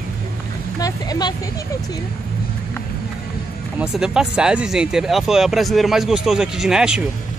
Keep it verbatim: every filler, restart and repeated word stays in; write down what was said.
Mas, mas é divertido. A moça deu passagem, gente. Ela falou, é o brasileiro mais gostoso aqui de Nashville.